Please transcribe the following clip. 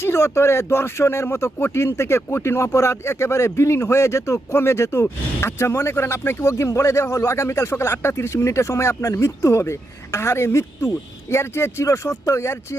চিরতরে দর্শনের মতো কঠিন থেকে কঠিন অপরাধ একেবারে বিলীন হয়ে যেত, কমে যেত। আচ্ছা, মনে করেন আপনাকে অগ্রিম বলে দেওয়া হলো আগামীকাল সকাল 8টা 30 মিনিটের সময় আপনার মৃত্যু হবে। আহারে মৃত্যু, এর চেয়ে চিরসত্য, এর চেয়ে